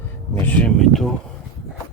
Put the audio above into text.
Mierzymy tu.